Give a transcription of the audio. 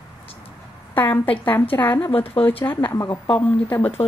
តាមតិចតាមច្រើនណាបើធ្វើច្រើនដាក់មួយកំប៉ុងទៅបើធ្វើ។